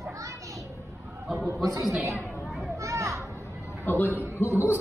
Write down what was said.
What's his name? Oh, wait, who's